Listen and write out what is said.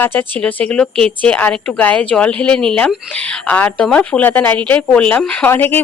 কাচা ছিল সেগুলো কেচে আর একটু গায়ে জল ঢেলে নিলাম। আর তোমার ফুলহাতা নাইটিটাই পরলাম। অনেকেই